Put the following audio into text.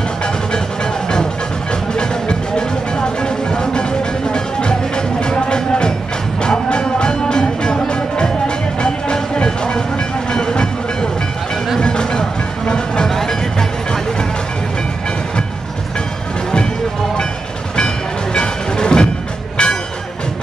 Barricade टाकले, खाली करा.